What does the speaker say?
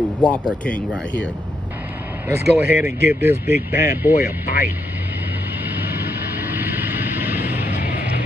Whopper King right here. Let's go ahead and give this big bad boy a bite.